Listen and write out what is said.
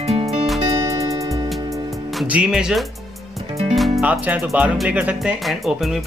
जी major, आप चाहें तो बार में प्ले कर सकते हैं एंड ओपन में।